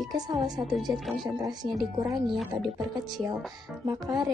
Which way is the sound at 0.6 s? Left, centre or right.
Centre.